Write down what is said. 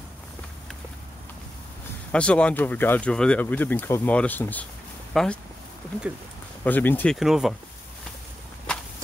That's the Land Rover garage over there. It would have been called Morrison's. I think it has it been taken over?